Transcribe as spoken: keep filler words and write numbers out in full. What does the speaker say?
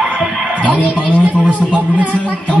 Dámy a pánové, Sloveso Pardubice, kam